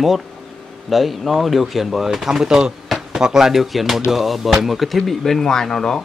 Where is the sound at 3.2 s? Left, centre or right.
Centre.